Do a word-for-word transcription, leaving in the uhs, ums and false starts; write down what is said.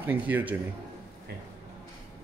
Happening here, Jimmy?